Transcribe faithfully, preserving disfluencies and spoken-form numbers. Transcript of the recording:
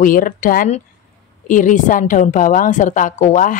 dan irisan daun bawang serta kuah.